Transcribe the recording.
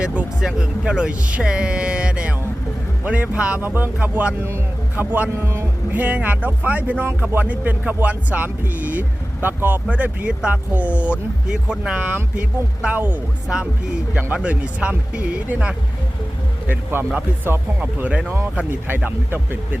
ซบุ๊กเสียงอึ่งเที่ยวเลย Channel วันนี้พามาเบิ้งขบวนแห่งานดอกไฟพี่น้องขบวนนี้เป็นขบวนสามผี ประกอบไปด้วยผีตาโขน ผีคนน้ำผีบุ้งเต้าสามผีจังหวัดเลยมีสามผีนี่นะ เป็นความรับผิดชอบของอำเภอได้เนาะคันมีไทยดำนี่ต้องเป็น